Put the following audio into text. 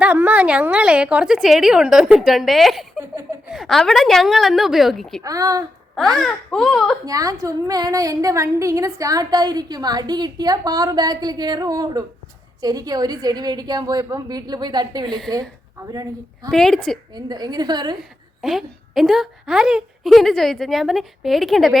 അമ്മ ഞങ്ങളെ കുറച്ച് ചെടി കൊണ്ടുവന്നിട്ടുണ്ടേ, അവിടെ ഞങ്ങളെന്ന് ഉപയോഗിക്കും. ഞാൻ ചുമ്മയാണ്, എന്റെ വണ്ടി ഇങ്ങനെ സ്റ്റാർട്ടായിരിക്കും, അടി കിട്ടിയാ പാറു ബാക്കിൽ കയറും ഓടും. ശരിക്കും ഒരു ചെടി മേടിക്കാൻ പോയപ്പം വീട്ടിൽ പോയി തട്ടി വിളിച്ചേ, അവരാണെങ്കിൽ പേടിച്ച്. എന്ത് എങ്ങനെ പാറു? എന്തോ ആര് ഇങ്ങനെ ചോദിച്ചു. ഞാൻ പറഞ്ഞു പേടിക്കണ്ട.